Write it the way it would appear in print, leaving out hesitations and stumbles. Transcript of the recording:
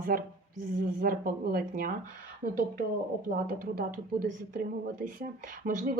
Зарплатня, ну тобто оплата труда тут буде затримуватися. Можливо,